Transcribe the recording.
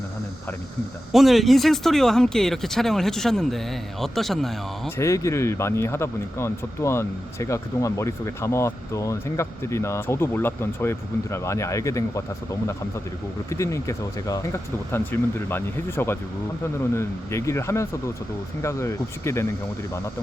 하는 바람이 큽니다. 오늘 인생 스토리와 함께 이렇게 촬영을 해주셨는데 어떠셨나요? 제 얘기를 많이 하다 보니까 저 또한 제가 그동안 머릿속에 담아왔던 생각들이나 저도 몰랐던 저의 부분들을 많이 알게 된 것 같아서 너무나 감사드리고, 그리고 피디님께서 제가 생각지도 못한 질문들을 많이 해주셔가지고 한편으로는 얘기를 하면서도 저도 생각을 곱씹게 되는 경우들이 많았던.